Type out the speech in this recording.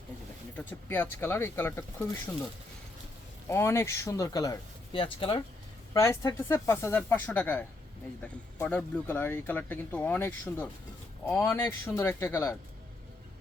এই যে দেখেন, এটা হচ্ছে পেঁয়াজ কালার। এই কালারটা খুবই সুন্দর, অনেক সুন্দর কালার, পেঁয়াজ কালার। প্রাইস থাকতেছে 5500 টাকায়। এই যে দেখেন, powder blue colour, এই কালারটা কিন্তু অনেক সুন্দর, অনেক সুন্দর একটা কালার।